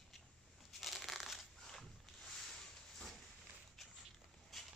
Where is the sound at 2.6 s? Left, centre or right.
Centre.